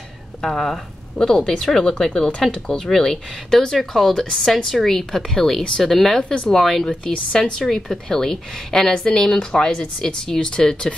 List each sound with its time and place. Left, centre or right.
0.4 s speech: centre
2.9 s speech: centre
6.2 s speech: left